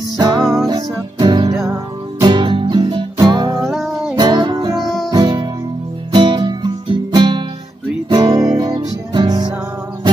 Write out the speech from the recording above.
Songs of freedom, all I ever had. Redemption song.